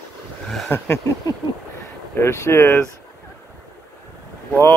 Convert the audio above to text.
There she is. Whoa.